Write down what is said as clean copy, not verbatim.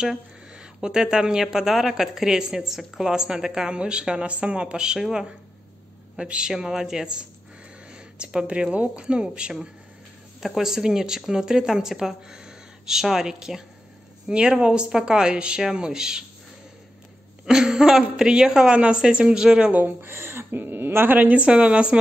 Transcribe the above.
Вот это мне подарок от крестницы. Классная такая мышка, она сама пошила. Вообще молодец. Типа брелок, ну, в общем, такой сувенирчик внутри, там типа шарики. Нервоуспокаивающая мышь. Приехала она с этим джерелом. На границе на нас.